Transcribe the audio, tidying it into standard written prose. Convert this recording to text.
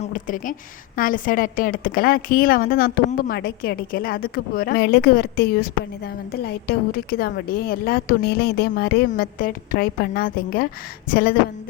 கொடுத்துருக்கேன். 4 சைடு அட்டை எடுத்துக்கலாம். கீழே வந்து நான் தும்பு மடக்கி அடிக்கலை, அதுக்கு பூரா மெழுகு வர்த்தி யூஸ் பண்ணி தான் வந்து லைட்டாக உருக்கி தான் முடியும். எல்லா துணியிலும் இதே மாதிரி மெத்தட் ட்ரை பண்ணாதீங்க. சிலது வந்து.